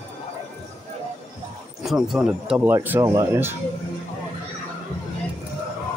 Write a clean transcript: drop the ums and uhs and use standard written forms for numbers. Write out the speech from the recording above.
If I can find a double XL, that is.